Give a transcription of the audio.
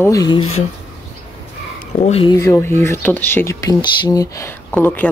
Horrível. Horrível, horrível. Toda cheia de pintinha. Coloquei